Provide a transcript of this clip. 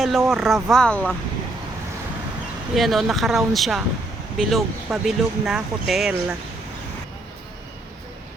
Raval. Yan o, nakaround siya. Bilog, pabilog na hotel.